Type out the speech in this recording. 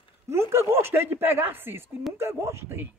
Nunca gostei de pegar cisco, nunca gostei.